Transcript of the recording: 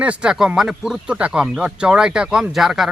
কম, মানে পুরুত্বটা কম, চওড়াইটা কম, যার কারণে।